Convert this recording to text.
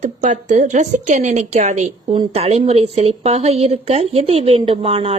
பார்த்து ரசிக்க நினைக்காதே. உன் தலைமுறை செழிப்பாக இருக்க எதை வேண்டுமானால்.